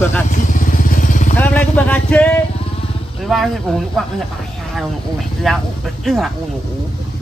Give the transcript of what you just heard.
Mbak Kaji. Assalamualaikum, Mbak Kaji. Ini ngono kok nek pasar ngono ya aku ngono.